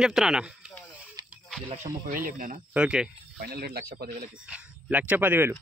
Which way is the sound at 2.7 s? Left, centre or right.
Centre.